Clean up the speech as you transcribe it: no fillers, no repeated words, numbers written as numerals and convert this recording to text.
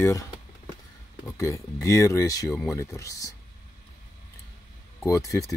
Here, okay, gear ratio monitors, code 50.